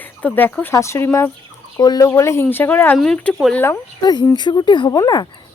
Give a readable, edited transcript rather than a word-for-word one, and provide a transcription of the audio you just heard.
তো দেখো শাশুড়ি মা করলো বলে হিংসা করে আমিও একটু করলাম। তো হিংসুকুটি হব না।